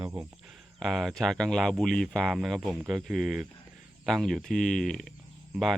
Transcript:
ครับผม ชากังลาวบุรีฟาร์มนะครับผมก็คือ ตั้งอยู่ที่ บ้าน